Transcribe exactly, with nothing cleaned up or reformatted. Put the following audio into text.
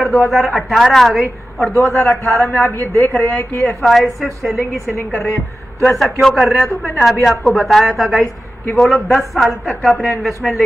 दो हज़ार अठारह आ गई और दो हज़ार अठारह में आप ये देख रहे हैं कि F I I सिर्फ सेलिंग ही सेलिंग कर रहे हैं। तो ऐसा क्यों कर रहे हैं? तो मैंने अभी आपको बताया था गाइस कि वो लोग दस साल तक का अपने इन्वेस्टमेंट।